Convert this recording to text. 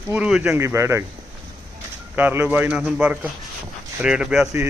پوری چنگی بیڑ ہیگی۔ کر لیو بائی نال سمپرک۔ ریٹ 82۔